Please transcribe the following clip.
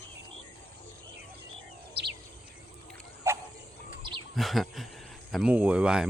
ไอ้หมู่โวยวาย